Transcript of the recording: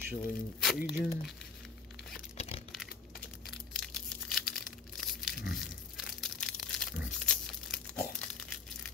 Chilling region.